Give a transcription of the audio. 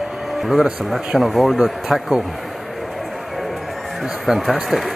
Look at the selection of all the tackle. It's fantastic.